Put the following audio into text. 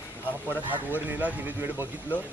हा परत हात वर नेला, तिने तुझ्याकडे बघितलं.